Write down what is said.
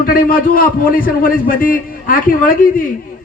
ચૂંટણીમાં જુઓ, આ પોલીસ અને પોલીસ બધી આખી વળગી હતી.